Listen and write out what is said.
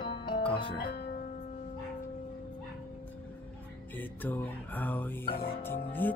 Cover. Itong awiting.